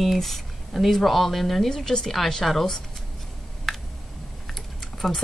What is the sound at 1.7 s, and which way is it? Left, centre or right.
Speech, centre.